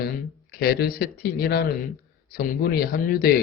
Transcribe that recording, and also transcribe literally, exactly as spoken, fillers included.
케르세틴이라는 성분이 함유되어.